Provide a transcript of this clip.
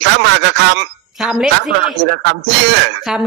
35 ก็ข้าม ข้ามเลข 4 35 นี่ละข้าม 4 เออ ข้าม